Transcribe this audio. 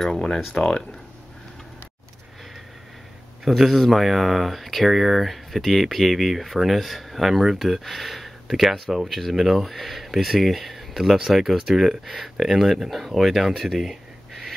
When I install it. So this is my Carrier 58 PAV furnace. I removed the gas valve, which is in the middle. Basically, the left side goes through the inlet and all the way down to the